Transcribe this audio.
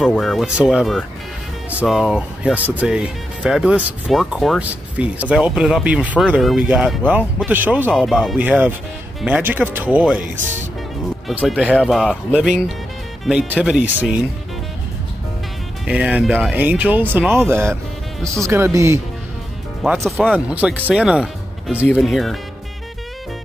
Whatsoever. So yes, it's a fabulous four-course feast. As I open it up even further, we got, well, what the show's all about. We have Magic of Toys. Looks like they have a living nativity scene and angels and all that. This is going to be lots of fun. Looks like Santa is even here.